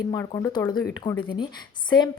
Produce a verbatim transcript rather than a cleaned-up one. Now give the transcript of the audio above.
ಮಾಡಿಕೊಂಡು ತೊಳೆದು ಇಟ್ಕೊಂಡಿದ್ದೀನಿ. ಸೇಮ್.